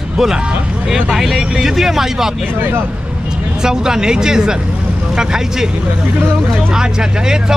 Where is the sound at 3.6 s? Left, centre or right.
Centre.